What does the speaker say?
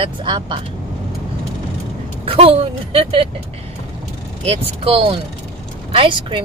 That's apa. Cone. It's cone. Ice cream.